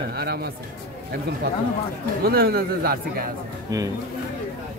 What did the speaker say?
আরাম আছে, একদম পাতলা, মনে হয় না যে জার্সি গায়ে আছে।